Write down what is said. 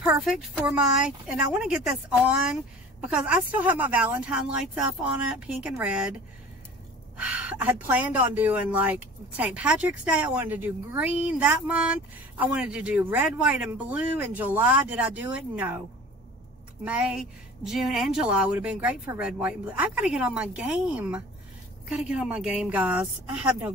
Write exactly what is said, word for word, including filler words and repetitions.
Perfect for my, and I want to get this on because I still have my Valentine lights up on it, pink and red. I had planned on doing like Saint Patrick's Day. I wanted to do green that month. I wanted to do red, white, and blue in July. Did I do it? No. May, June, and July would have been great for red, white, and blue. I've got to get on my game. I've got to get on my game, guys. I have no